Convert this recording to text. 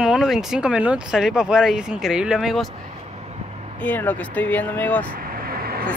Como unos 25 minutos salí para afuera y es increíble, amigos. Miren lo que estoy viendo, amigos. Se